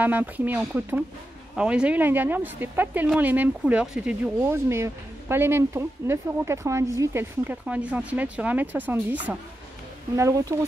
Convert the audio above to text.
Imprimées en coton. Alors on les a eu l'année dernière, mais c'était pas tellement les mêmes couleurs. C'était du rose, mais pas les mêmes tons. 9,98 €, elles font 90 cm sur 1,70 m. On a le retour.